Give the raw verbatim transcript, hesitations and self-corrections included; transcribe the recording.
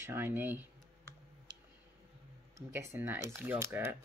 Shiny. I'm guessing that is yogurt.